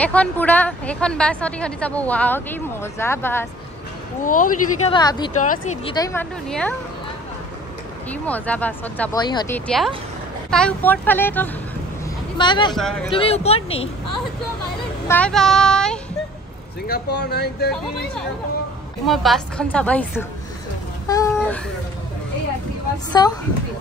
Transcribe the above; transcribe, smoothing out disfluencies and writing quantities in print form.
এখন পুৰা এইখন বাছত ইহঁতি যাব। ৱাও, কি মজা বাছ! অ' দীপিকা বা, ভিতৰৰ চিটকেইটা ইমান ধুনীয়া। কি মজা বাছত যাব ইহঁতি এতিয়া। তাই ওপৰত পালে। Bye bye. তুমি ওপৰত নি? Bye bye. Singapore 9:30, Singapore. মই বাছখন চাব আহিছো। চ'।